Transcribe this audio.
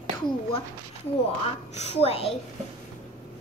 土、火、水。